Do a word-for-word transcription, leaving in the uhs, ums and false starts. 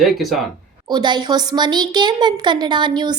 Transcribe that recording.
Jai Kisan. Uday Hosmani, K M M Kannada news.